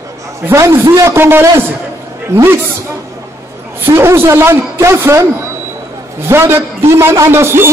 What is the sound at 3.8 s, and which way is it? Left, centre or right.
A man's voice, right.